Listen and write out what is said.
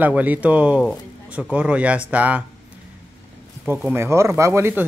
El abuelito Socorro ya está un poco mejor. ¿Va, abuelito?